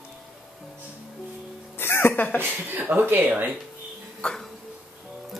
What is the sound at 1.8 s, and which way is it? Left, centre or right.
Music, left.